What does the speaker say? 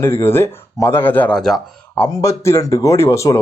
பண்ணியிருக்கிறது மதகஜ ராஜா. 52 கோடி வசூலை.